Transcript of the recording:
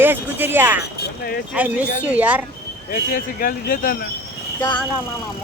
Jayesh Gujariya, I miss you યાર. ऐसी ऐसी गाली देता ना। ચાલા મામા.